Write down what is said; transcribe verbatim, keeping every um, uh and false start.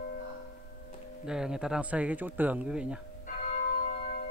Đây là người ta đang xây cái chỗ tường quý vị nhá.